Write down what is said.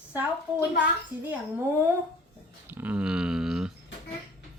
สาวปูนสิเลี้ยงหมู อืม